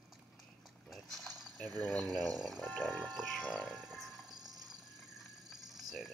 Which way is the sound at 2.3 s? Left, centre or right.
Centre.